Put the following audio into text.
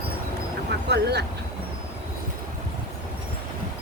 เอามาก้อนเลือด